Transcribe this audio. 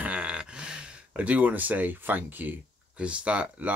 I do want to say thank you, because that